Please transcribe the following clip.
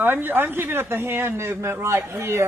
I'm keeping up the hand movement right here.